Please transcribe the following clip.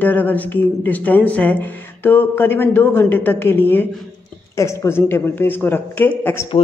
अगर इसकी डिस्टेंस है तो करीबन 2 घंटे तक के लिए एक्सपोजिंग टेबल पे इसको रख के एक्सपोज।